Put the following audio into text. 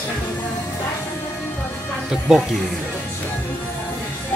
Tteokbokki.